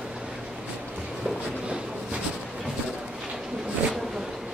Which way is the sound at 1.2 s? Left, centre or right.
Right.